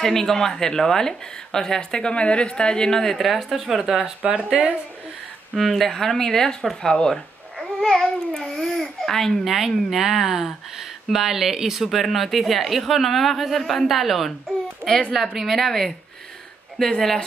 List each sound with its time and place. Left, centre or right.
0.0 s speech: centre
4.5 s a woman's voice: right
5.5 s speech: centre
7.8 s babbling: centre
8.8 s speech: centre
9.4 s speech: centre
11.9 s speech: centre
14.8 s a woman's voice: left
15.3 s speech: centre